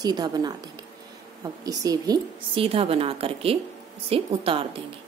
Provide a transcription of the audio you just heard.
सीधा बना देंगे। अब इसे भी सीधा बना करके इसे उतार देंगे।